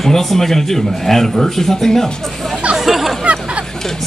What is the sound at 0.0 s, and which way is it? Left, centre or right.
Speech, centre.